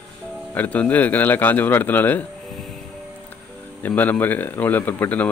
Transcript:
அடுத்து வந்து நல்லா காஞ்ச பிறகு அடுத்த நாள் 80 number role paper போட்டு நம்ம.